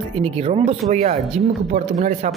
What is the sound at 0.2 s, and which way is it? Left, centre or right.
Speech, centre.